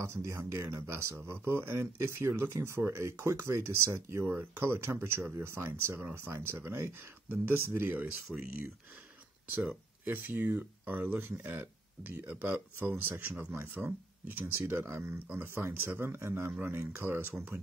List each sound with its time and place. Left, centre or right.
0.0 s speech: right
9.7 s speech: right